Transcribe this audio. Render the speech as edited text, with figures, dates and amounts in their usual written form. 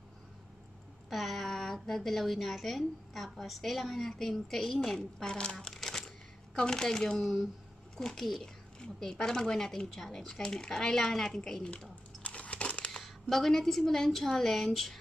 Paggagalawin natin. Tapos, kailangan natin kainin para counted yung cookie. Okay, para magawa natin yung challenge. Kailangan natin kainin to. Bago natin simulan yung challenge,